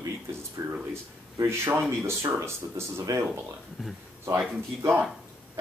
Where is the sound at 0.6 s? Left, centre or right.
Right.